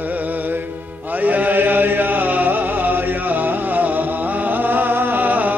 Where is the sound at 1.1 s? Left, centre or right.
Right.